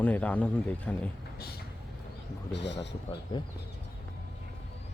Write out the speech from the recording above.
মনের আনন্দে এখানে ঘুরে বেড়াতে পারবে।